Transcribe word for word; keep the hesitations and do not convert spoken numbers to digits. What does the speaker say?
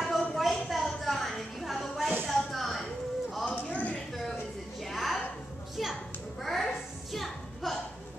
Have a white belt on. If you have a white belt on, all you're gonna throw is a jab, Jab. Reverse, Jab. Hook.